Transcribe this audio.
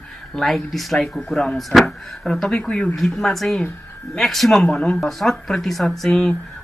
Like डिसलाइकको कुरा आउँछ। तर तपाईँको यो गीतमा चाहिँ म्याक्सिमम् भनौँ 100% चाहिँ।